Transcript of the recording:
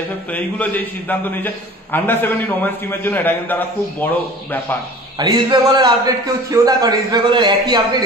তো এইগুলো যেই সিদ্ধান্ত নিয়েছে আন্ডার 17 ওমেন্স টিমের জন্য, এটা কিন্তু একটা খুব বড় ব্যাপার। আর ইস্ট বেঙ্গলের আপডেট কেউ ছিল না, কারণ ইস্ট বেঙ্গলের একই আপডেট।